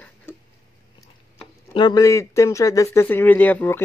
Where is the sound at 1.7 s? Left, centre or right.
Centre.